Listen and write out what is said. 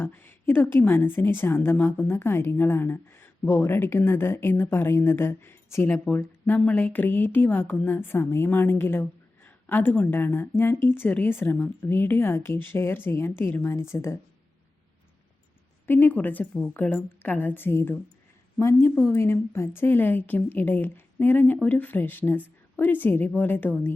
ഇതൊക്കെ മനസ്സിനെ ശാന്തമാക്കുന്ന കാര്യങ്ങളാണ്. ബോറടിക്കുന്നത് എന്ന് പറയുന്നത് ചിലപ്പോൾ നമ്മളെ ക്രിയേറ്റീവാക്കുന്ന സമയമാണെങ്കിലോ? അതുകൊണ്ടാണ് ഞാൻ ഈ ചെറിയ ശ്രമം വീഡിയോ ആക്കി ഷെയർ ചെയ്യാൻ തീരുമാനിച്ചത്. പിന്നെ കുറച്ച് പൂക്കളും കളർ ചെയ്തു. മഞ്ഞപ്പൂവിനും പച്ച ഇലയ്ക്കും ഇടയിൽ നിറഞ്ഞ ഒരു ഫ്രഷ്നെസ്, ഒരു ചിരി പോലെ തോന്നി.